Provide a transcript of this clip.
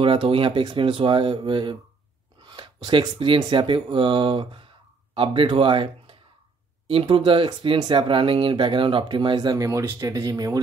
हो रहा, तो यहाँ पे एक्सपीरियंस हुआ है, उसका एक्सपीरियंस यहाँ पे अपडेट हुआ है। Improve the experience app running in background, optimize the memory strategy, memory।